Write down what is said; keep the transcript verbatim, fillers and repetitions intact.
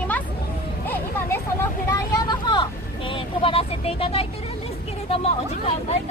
ます。え今ね、そのフライヤーの方、えー、配らせていただいてるんですけれども、お時間ない。